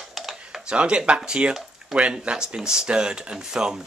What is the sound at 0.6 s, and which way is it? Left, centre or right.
Speech, right.